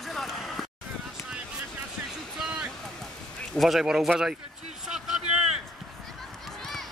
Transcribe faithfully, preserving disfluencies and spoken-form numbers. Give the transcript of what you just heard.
Uważaj, Boro, uważaj. Cisza tam jest!